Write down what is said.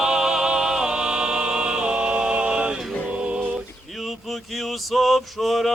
І упокій усопшого.